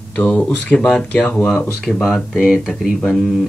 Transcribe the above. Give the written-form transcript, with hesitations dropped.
तो उसके बाद क्या हुआ, उसके बाद तकरीबन।